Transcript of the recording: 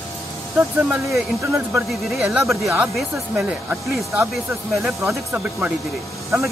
Third ಸೆಮ್ಮಲ್ಲಿ internals ಬರ್ದಿದ್ದೀರಿ, ಎಲ್ಲ ಬರ್ದಿ, ಆ ಬೇಸಸ್ ಮೇಲೆ, ಅಟ್ಲೀಸ್ಟ್ ಆ ಬೇಸಸ್ ಮೇಲೆ ಪ್ರಾಜೆಕ್ಟ್ ಸಬ್ಮಿಟ್ ಮಾಡಿದ್ದೀರಿ ನಮಗೆ.